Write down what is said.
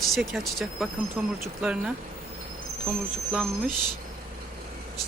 Çiçek açacak, bakın tomurcuklarına. Tomurcuklanmış.